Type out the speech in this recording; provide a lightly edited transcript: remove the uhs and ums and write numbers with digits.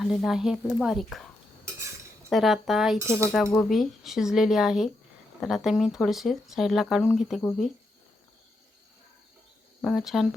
झालेलं आहे आपलं बारीक. तर आता इथे बघा गोबी शिजलेली आहे. तर आता मी थोडेसे साईडला काढून घेते गोबी. बघा छान.